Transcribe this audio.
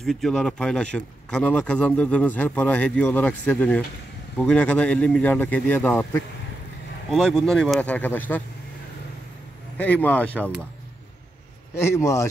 Videoları paylaşın. Kanala kazandırdığınız her para hediye olarak size dönüyor. Bugüne kadar 50 milyarlık hediye dağıttık. Olay bundan ibaret arkadaşlar. Hey maşallah. Hey maşallah.